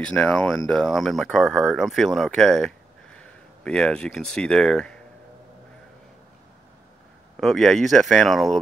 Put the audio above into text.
Now, and I'm in my Carhartt. I'm feeling okay. But yeah, as you can see there. Oh yeah, use that fan on a little